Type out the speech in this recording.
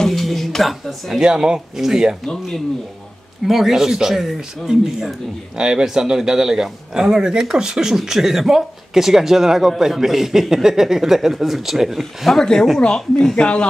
Andiamo? In via. Non mi è nuovo. Mo che succede? In via. Hai perso Antonio da telecamera. Allora che cosa succede? Mo? Che ci cancella una coppa eBay. Che succede? Ma perché uno mica la